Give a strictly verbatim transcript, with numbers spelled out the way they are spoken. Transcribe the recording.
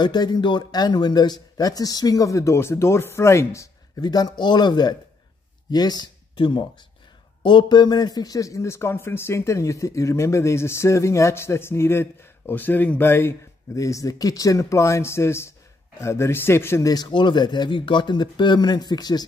Rotating door and windows. That's the swing of the doors, the door frames. Have you done all of that? Yes, two marks. All permanent fixtures in this conference center, and you, th- you remember there's a serving hatch that's needed, or serving bay, there's the kitchen appliances, uh, the reception desk, all of that. Have you gotten the permanent fixtures?